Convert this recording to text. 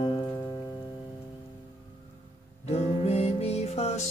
โดเรมีฟา